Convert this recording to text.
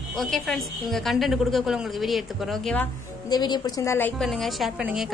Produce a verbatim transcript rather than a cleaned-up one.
Okay friends, இவங்க content கொடுக்கக்குள்ள உங்களுக்கு video எடுத்து போகிறோம். ஓகேவா? இந்த வீடியோ பிடிச்சிருந்தா லைக் பண்ணுங்கள், ஷேர் பண்ணுங்கள்.